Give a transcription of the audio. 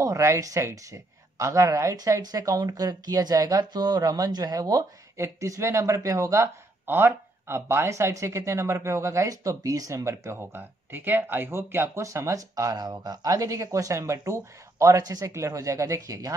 Right side से। अगर right side से काउंट किया जाएगा तो रमन जो है वो 31वें नंबर पे होगा और बाएं साइड से कितने नंबर पे होगा गाइस, तो 20 नंबर पे होगा। ठीक है, I hope कि आपको समझ आ रहा होगा। आगे देखिए क्वेश्चन नंबर 2 और अच्छे से क्लियर हो जाएगा। देखिए यहाँ।